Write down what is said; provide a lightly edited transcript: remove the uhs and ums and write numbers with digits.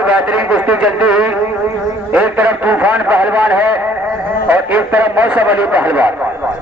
बेहतरीन कुश्ती चलती हुई, एक तरफ तूफान पहलवान है और एक तरफ मौसम अली पहलवान।